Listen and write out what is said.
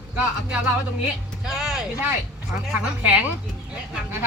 ก็เอาแก้วเหล้าไว้ตรงนี้ ใช่ ไม่ใช่ถังน้ำแข็ง แนะนำ